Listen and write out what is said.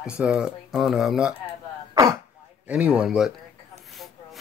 So I don't know, I'm not anyone, but.